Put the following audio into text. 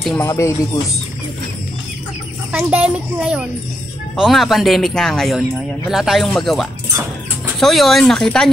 Ating mga baby goose. Pandemic ngayon. Oo nga, pandemic nga ngayon. Wala tayong magawa. So yun, nakita